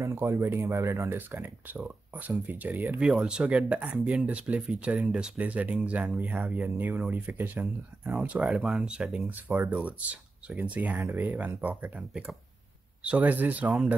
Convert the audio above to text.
On call waiting and vibrate on disconnect. So awesome feature here. We also get the ambient display feature in display settings, and we have here new notifications and also advanced settings for doors. So you can see hand wave and pocket and pickup. So guys, this ROM does